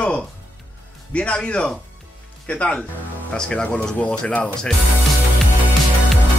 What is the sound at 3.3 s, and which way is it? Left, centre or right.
Speech, centre.